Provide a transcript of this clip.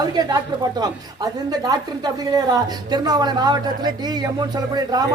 அவருக்கே டாக்டர் பட்டம். அது இந்த டாக்டர் அப்படி கிடையாது. திருவண்ணாமலை மாவட்டத்தில் DMO சொல்லக்கூடிய டிராமா.